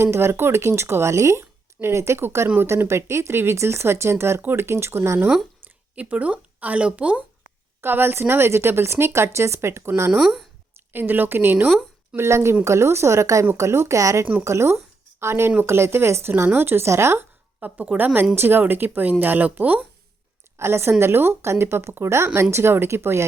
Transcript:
వరకు ఉడికించుకోవాలి. నేనైతే కుక్కర్ మూతను పెట్టి 3 విజిల్స్ వచ్చేంత వరకు ఉడికించుకున్నాను. ఇప్పుడు ఆలోపు కావాల్సిన వెజిటేబుల్స్ని కట్ చేసి పెట్టుకున్నాను. ఇందులోకి నేను ముల్లంగి ముక్కలు, సొరకాయ ముక్కలు, క్యారెట్ ముక్కలు, ఆనియన్ ముక్కలు అయితే వేస్తున్నాను. చూసారా, పప్పు కూడా మంచిగా ఉడికిపోయింది. ఆలోపు అలసందలు, కందిపప్పు కూడా మంచిగా ఉడికిపోయాయి.